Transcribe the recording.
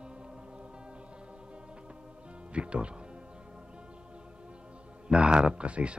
Victor, naharap ka sa isang